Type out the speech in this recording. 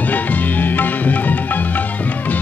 ज़िंदगी।